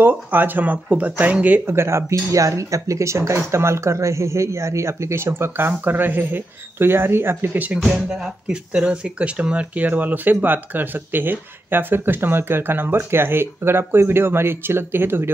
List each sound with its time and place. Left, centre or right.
0.1 s speech: right
1.7 s speech: right
7.8 s speech: centre; by 15.3 s right